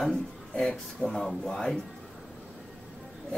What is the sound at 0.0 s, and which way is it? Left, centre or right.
Speech, centre.